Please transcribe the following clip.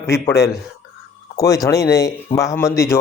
પડેલ, કોઈ ધણી નહીં, મહામંદી જોવા.